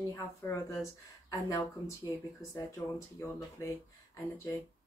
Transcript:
You have for others, and they'll come to you because they're drawn to your lovely energy.